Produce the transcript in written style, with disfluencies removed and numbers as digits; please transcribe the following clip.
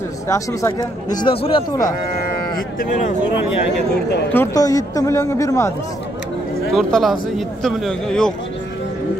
Yaxshimisiz aka? Nechadan so'rayapti bular? 7 million so'ralgan aka, to'rtta. To'rtta 7 millionga bermadingiz. To'rtalasi 7 millionga yo'q.